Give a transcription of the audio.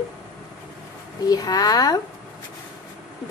We have